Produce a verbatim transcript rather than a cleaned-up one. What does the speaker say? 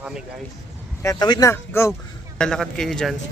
Kami guys. Kaya tawid na, go! Lalakad kayo dyan.